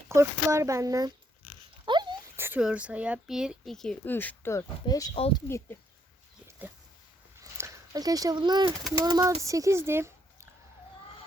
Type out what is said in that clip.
Korktular benden. Ay, tutuyoruz ya. 1, 2, 3, 4, 5, 6, 7. 7. Arkadaşlar bunlar normal 8'di.